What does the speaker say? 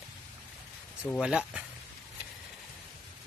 So wala.